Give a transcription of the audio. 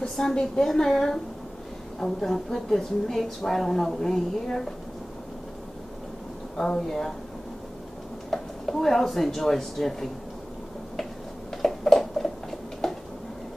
For Sunday dinner. And we're going to put this mix right on over in here. Oh yeah. Who else enjoys Jiffy?